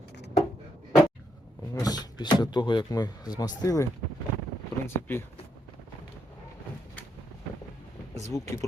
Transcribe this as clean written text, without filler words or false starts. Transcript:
Ось після того, як ми змастили, в принципі, звуки.